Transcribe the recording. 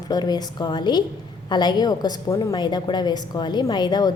Floor వేసుకోవాలి. అలాగే ఒక స్పూన్ మైదా కూడా వేసుకోవాలి. మైదా.